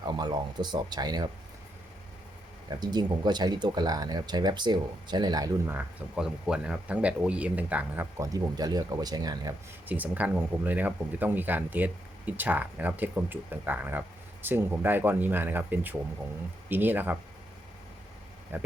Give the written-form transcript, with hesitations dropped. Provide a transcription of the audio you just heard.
เอามาลองทดสอบใช้นะครับ ครับจริงๆ ผมก็ใช้ลิโตกาลานะครับใช้เว็บเซลใช้หลาย ๆ รุ่นมาพอสมควรนะครับ ทั้งแบต OEM ต่างๆนะครับ ก่อนที่ผมจะเลือกเอาไว้ใช้งานนะครับ สิ่งสำคัญของผมเลยนะครับ ผมจะต้องมีการ test discharge นะครับ test ความจุต่างๆนะครับ ซึ่งผมได้ก้อนนี้มานะครับ เป็นโฉมของปีนี้นะครับ